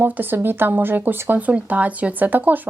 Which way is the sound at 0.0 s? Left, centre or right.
Right.